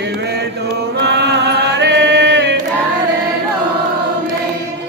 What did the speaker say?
तुम्हारे।